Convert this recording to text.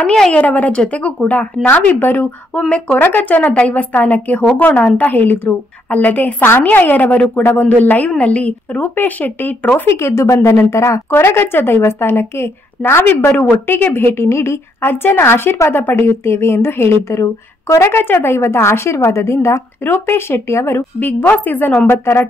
ಸಾನಿಯಾ ಅಯ್ಯರ್ ಅವರ ಜೊತೆಗೂ ಕೂಡ ನಾವಿಬ್ಬರು ಒಮ್ಮೆ ಕೊರಗಜ್ಜನ ದೈವಸ್ಥಾನಕ್ಕೆ ಹೋಗೋಣ ಅಂತ ಹೇಳಿದ್ರು. ಅಲ್ಲದೆ ಸಾನಿಯಾ ಅಯ್ಯರ್ ಅವರು ಕೂಡ ಒಂದು ಲೈವ್ ನಲ್ಲಿ ರೂಪೇಶ್ ಶೆಟ್ಟಿ ಟ್ರೋಫಿ ಗೆದ್ದು ಬಂದ ನಂತರ ಕೊರಗಜ್ಜ ದೈವಸ್ಥಾನಕ್ಕೆ ನಾವಿಬ್ಬರು ಒಟ್ಟಿಗೆ ಭೇಟಿ ನೀಡಿ ಅಜ್ಜನ ಆಶೀರ್ವಾದ ಪಡೆಯುತ್ತೇವೆ ಎಂದು ಹೇಳಿದ್ದರು. ಕೊರಗಜ್ಜ ದೈವದ ಆಶೀರ್ವಾದದಿಂದ ರೂಪೇಶ್ ಶೆಟ್ಟಿ ಅವರು big boss season 9ರ